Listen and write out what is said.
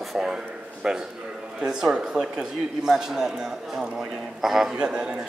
Perform better. Did it sort of click? Because you mentioned that in the Illinois game. You had that